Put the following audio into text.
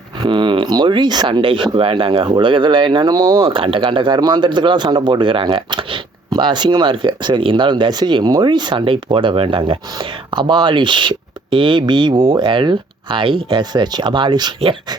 மொழி சண்டை வேண்டாங்க. உலகத்தில் என்னென்னமோ கண்ட கண்ட கர்மாந்திரத்துக்கெல்லாம் சண்டை போட்டுக்கிறாங்க, ரொம்ப அசிங்கமாக இருக்குது. சரி, இருந்தாலும் தயவுசெஞ்சு மொழி சண்டை போட வேண்டாங்க. Abolish, ABOLISH, abolish.